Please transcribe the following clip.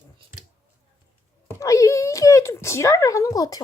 아, 이게 좀 지랄을 하는 것 같아요.